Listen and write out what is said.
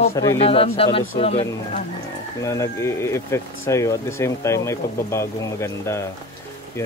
Sarili mo at sa kalusugan mo na nag-i-effect sa'yo, at the same time may pagbabagong maganda.